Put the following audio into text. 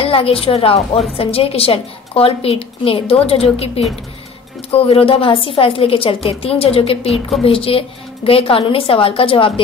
नागेश्वर राव और संजय किशन कौल पीठ ने दो जजों की पीठ को विरोधाभासी फैसले के चलते तीन जजों के पीठ को भेजे गए कानूनी सवाल का जवाब।